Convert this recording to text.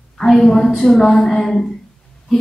I want to learn and